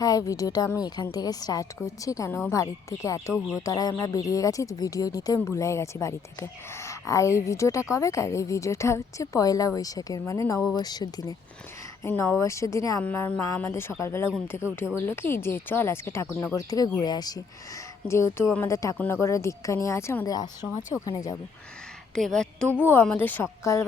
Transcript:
হ্যাঁ, ভিডিওটা আমি এখান থেকে স্টার্ট করছি, কেন বাড়ির থেকে এত হুড়োতাড়ায় আমরা বেরিয়ে গেছি, ভিডিও নিতে আমি ভুলে গেছি বাড়ি থেকে। আর এই ভিডিওটা কবেকার? এই ভিডিওটা হচ্ছে পয়লা বৈশাখের, মানে নববর্ষের দিনে। এই নববর্ষের দিনে আমার মা আমাদের সকালবেলা ঘুম থেকে উঠে বললো কি যে চল আজকে ঠাকুরনগর থেকে ঘুরে আসি, যেহেতু আমাদের ঠাকুরনগরের দীক্ষা নিয়ে আছে, আমাদের আশ্রম আছে, ওখানে যাব। তো এবার তবুও আমাদের সকাল।